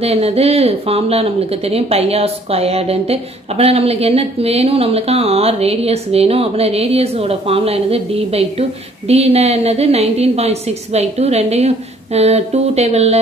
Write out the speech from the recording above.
என்னது ஃபார்முலா நம்மளுக்கு தெரியும், பை ஆர் ஸ்கொயர்டுன்ட்டு. அப்புறம் நம்மளுக்கு என்ன வேணும்? நம்மளுக்கு ஆர் ரேடியஸ் வேணும். அப்புறம் ரேடியஸோட ஃபார்முலா என்னது? D by 2. டினா என்னது? 19.6 by 2. ரெண்டையும் டூ டேபிளில்.